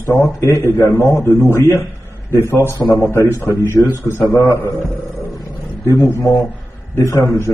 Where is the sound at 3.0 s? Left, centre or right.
Left.